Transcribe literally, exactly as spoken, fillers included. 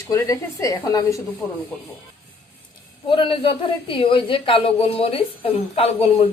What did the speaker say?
করে রেখেছে। এখন আমি শুধু ফোড়ন করব। ফোড়নে যথারীতি ওই যে কালো গোলমরিচ, কালো গোলমরিচ।